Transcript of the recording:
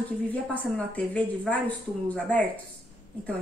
Que vivia passando na TV de vários túmulos abertos? Então,